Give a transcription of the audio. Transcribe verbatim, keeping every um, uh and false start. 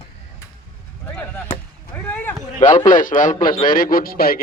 Well placed, well placed, very good spike.